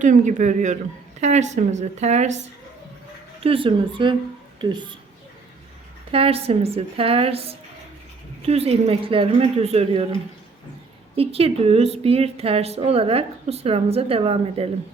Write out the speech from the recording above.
Gibi örüyorum. Tersimizi ters, düzümüzü düz. Tersimizi ters, düz ilmeklerimi düz örüyorum. 2 düz, 1 ters olarak bu sıramıza devam edelim.